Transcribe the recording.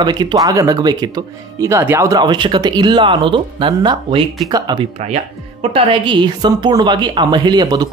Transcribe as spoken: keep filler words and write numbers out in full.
ಬೇಕಿತ್ತು, ಆಗ ನಗಬೇಕಿತ್ತು. ಈಗ ಅದ್ಯಾವುದರ ಅವಶ್ಯಕತೆ ಇಲ್ಲ ಅನ್ನೋದು ನನ್ನ ವೈಯಕ್ತಿಕ ಅಭಿಪ್ರಾಯ. ಒಟ್ಟಾರೆಯಾಗಿ ಸಂಪೂರ್ಣವಾಗಿ ಆ ಮಹಿಳೆಯ ಬದುಕು.